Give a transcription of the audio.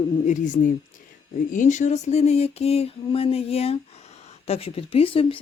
різні інші рослини, які в мене є. Так що підписуємося.